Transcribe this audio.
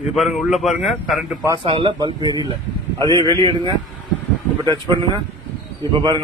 இது பாருங்க, உள்ள பாருங்க, கரண்ட் பாஸ் ஆகல, பல்ப் எரியல. அதே வெளியே எடுங்க, இப்ப டச் பண்ணுங்க. இப்ப பாருங்க.